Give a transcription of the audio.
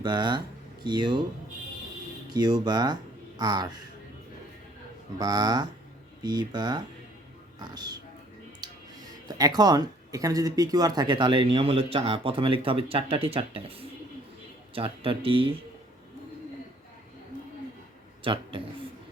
বা Q, Q বা আর বা পি বা আর। তো এখন এখানে যদি P Q R থাকে, তাহলে নিয়ম হলো প্রথমে লিখতে হবে চারটা টি চারটা এফ, চারটা টি চারটা এফ।